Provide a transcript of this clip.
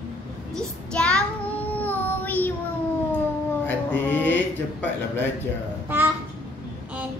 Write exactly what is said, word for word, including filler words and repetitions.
This jauh. Adik, cepatlah belajar. Tah. And.